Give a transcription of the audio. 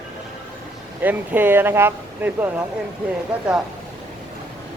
MK นะครับ ในส่วนของ MK ก็จะ